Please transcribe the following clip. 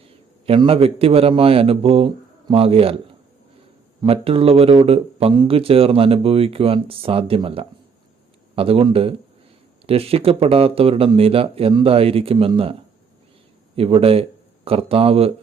എണ്ണ വ്യക്തിപരമായ അനുഭവമാകയാൽ മറ്റുള്ളവരോട് പങ്കുചേർന്ന് അനുഭവിക്കുവാൻ സാധ്യമല്ല. അതുകൊണ്ട് രക്ഷിക്കപ്പെടാത്തവരുടെ നില എന്തായിരിക്കുമെന്ന് ഇവിടെ കർത്താവ്